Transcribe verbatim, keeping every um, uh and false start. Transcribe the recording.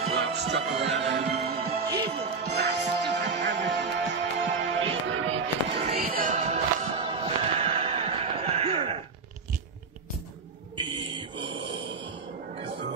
Clock struck eleven. Evil blasted to heaven. Evil.